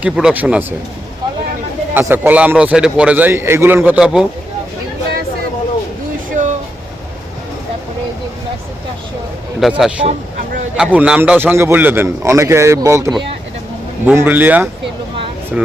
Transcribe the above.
কি প্রোডাকশন আছে? আচ্ছা, কলা আমরা ও সাইডে পরে যাই। এগুলো কত আপু? এগুলো আছে 200, তারপরে যেগুলো আছে 400। এটা 400। আপু নামটাও সঙ্গে বললে দেন, অনেকে বলতে বুমরিলিয়া। ফেলোমা।